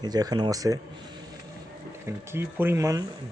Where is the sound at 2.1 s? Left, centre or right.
Centre.